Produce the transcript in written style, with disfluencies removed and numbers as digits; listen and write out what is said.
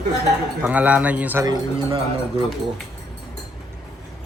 Pangalanan niyo yung sarili niyo na ano, grupo.